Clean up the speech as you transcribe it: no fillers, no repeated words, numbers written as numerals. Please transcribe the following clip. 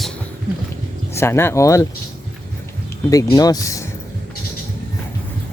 Sana all. Big nose.